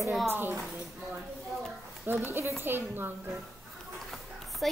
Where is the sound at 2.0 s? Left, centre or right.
Right.